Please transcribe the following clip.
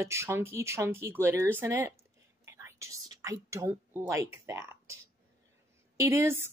The chunky, chunky glitters in it. And I don't like that. It is